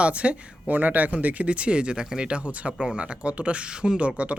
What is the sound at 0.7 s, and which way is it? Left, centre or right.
Speech, right.